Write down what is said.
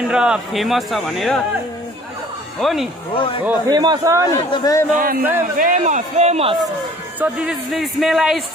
र famous छ भनेर हो नि, हो फेमस छ नि, famous famous. So this mela is.